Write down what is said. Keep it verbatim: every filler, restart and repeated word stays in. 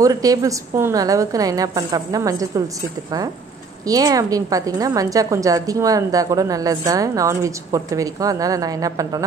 ஒரு table spoon அளவுக்கு நான் என்ன பண்ணுறேன் அப்படின்னா மஞ்சத்தூள் சேர்த்துக்கிறேன். ஏன் அப்படின்னு பார்த்தீங்கன்னா மஞ்சள் கொஞ்சம் அதிகமாக இருந்தால் கூட நல்லது தான் நான்வெஜ் பொறுத்த வரைக்கும். அதனால் நான் என்ன பண்ணுறேன்னா